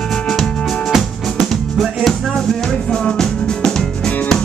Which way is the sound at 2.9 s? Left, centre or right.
Centre.